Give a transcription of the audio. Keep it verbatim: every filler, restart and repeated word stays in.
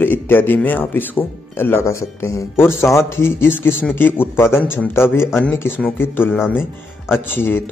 इत्यादि में आप इसको लगा सकते हैं। और साथ ही इस किस्म की उत्पादन क्षमता भी अन्य किस्मों की तुलना में अच्छी है।